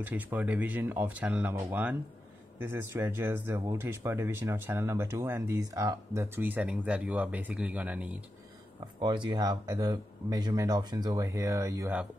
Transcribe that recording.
Voltage per division of channel number 1. This is to adjust the voltage per division of channel number 2, and these are the three settings that you are basically gonna need. Of course, you have other measurement options over here. You have